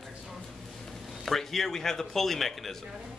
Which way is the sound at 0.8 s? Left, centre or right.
Centre.